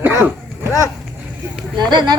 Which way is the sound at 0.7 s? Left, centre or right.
Left.